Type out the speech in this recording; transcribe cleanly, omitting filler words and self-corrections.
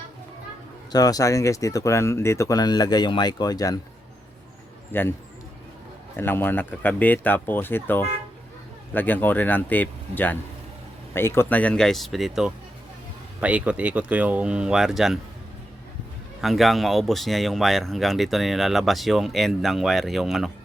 So sa akin guys, dito ko lang nilagay yung mic ko dyan. Dyan. Yan lang muna nakakabit. Tapos ito, lagyan ko rin ng tape dyan. Paikot na dyan guys, dito. Paikot-ikot ko yung wire dyan. Hanggang maubos niya yung wire, hanggang dito na nilalabas yung end ng wire, yung ano.